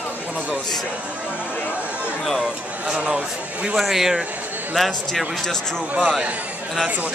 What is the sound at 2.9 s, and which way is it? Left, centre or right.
Speech, centre.